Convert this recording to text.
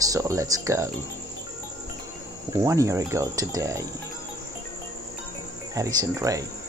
So let's go. 1 year ago today, Addison Rae.